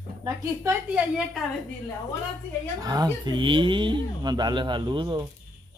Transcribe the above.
Aquí estoy, tía Yeca, decirle. Ahora sí, ella no. Ah, sí, mandarle saludos.